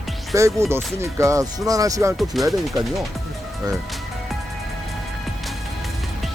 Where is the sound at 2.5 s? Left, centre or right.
Centre.